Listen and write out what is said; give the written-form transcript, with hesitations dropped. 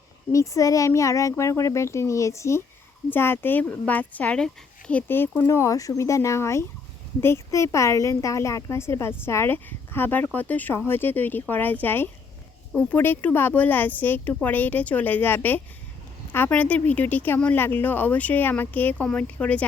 মিক্সারে আমি আরও একবার করে বেটে নিয়েছি, যাতে বাচ্চার খেতে কোনো অসুবিধা না হয়। দেখতেই পারলেন তাহলে 8 মাসের বাচ্চার খাবার কত সহজে তৈরি করা যায়। উপরে একটু বাবল আছে, একটু পরে এটা চলে যাবে। আপনাদের ভিডিওটি কেমন লাগলো অবশ্যই আমাকে কমেন্ট করে।